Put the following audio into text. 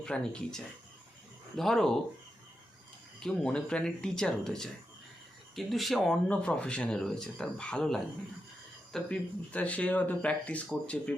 প্রাণে কী চায়। ধরো কেউ মনে প্রাণে টিচার হতে চায়, কিন্তু সে অন্য প্রফেশনে রয়েছে, তার ভালো লাগবে না, সে হয়তো প্র্যাকটিস করছে।